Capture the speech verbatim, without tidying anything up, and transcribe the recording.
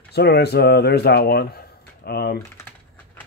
So anyways, uh, there's that one. Um,